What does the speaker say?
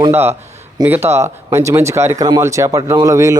మిగతా మంచి మంచి కార్యక్రమాలు చేపట్టడంలో వీళ్ళు.